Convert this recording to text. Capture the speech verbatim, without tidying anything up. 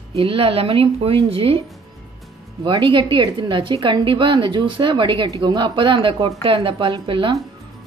எல்லா லெமனையும் புழிஞ்சு வடிகட்டி எடுத்துட்டாச்சு. கண்டிப்பாக அந்த ஜூஸை வடிகட்டிக்கோங்க. அப்போ தான் அந்த கொட்டை அந்த பல்பெல்லாம்.